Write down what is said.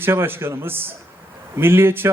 İlçe Başkanımız, Milliyetçi.